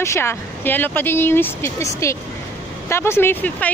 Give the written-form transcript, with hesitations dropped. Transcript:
Siya. Yellow pa din yung stick. Tapos may 5